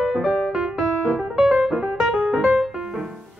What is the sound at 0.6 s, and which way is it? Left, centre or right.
Music, centre.